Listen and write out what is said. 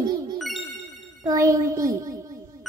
20.